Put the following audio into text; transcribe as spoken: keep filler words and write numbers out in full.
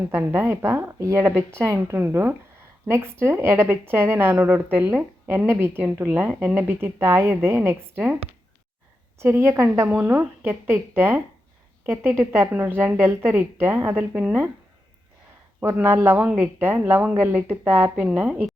ತಂಡ ಇಪ್ಪ ಎಡ ಬೆಚ್ಚ ಇಂಟುಂಡು. ನೆಕ್ಸ್ಟ್ ಎಡ ಬೆಚ್ಚಾದೆ ನಾನು ಹೊಡ್ತೆಲ್ಲ ಎಣ್ಣೆ ಬೀತಿ ಉಂಟುಲ್ಲ, ಎಣ್ಣೆ ಬೀತಿ ತಾಯದೆ. ನೆಕ್ಸ್ಟ್ ಚೆರಿಯ ಕಂಡ ಮೂನು ಕೆತ್ತೆ ಇಟ್ಟೆ, ಕೆತ್ತೆ ಇಟ್ಟು ತಾಪಿನ ಜಂಡು ಎಲ್ತರಿ ಇಟ್ಟೆ. ಅದ್ರಲ್ಲಿ ಪಿನ್ನೆ ஒரு ನಾಲ್ ಲವಂಗ ಇಟ್ಟೆ, ಲವಂಗ ಎಲ್ಲ ಇಟ್ಟು ತಾಪಿನ.